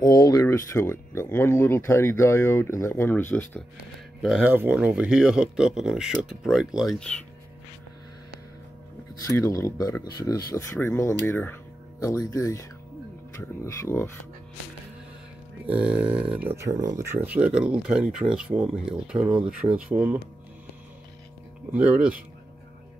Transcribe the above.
All there is to it. That one little tiny diode and that one resistor. Now I have one over here hooked up. I'm going to shut the bright lights. You can see it a little better because it is a 3mm LED. Turn this off. And I'll turn on the transformer. I got a little tiny transformer here. We'll turn on the transformer. And there it is.